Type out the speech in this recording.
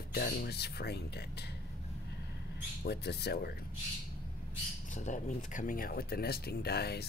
Done was framed it with the sewer. So that means coming out with the nesting dies.